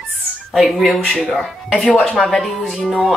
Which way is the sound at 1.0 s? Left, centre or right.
Centre.